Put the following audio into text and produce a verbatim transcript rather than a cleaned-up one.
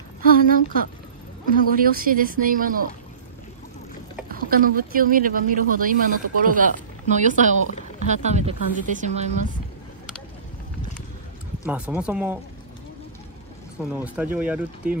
あー、なんか名残惜しいですね。今の他の物件を見れば見るほど今のところがの良さを改めて感じてしまいます。まあそもそもそのスタジオやるっていう。